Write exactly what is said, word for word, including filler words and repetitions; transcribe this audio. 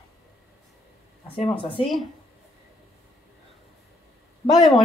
Hacemos así. Va a demorar.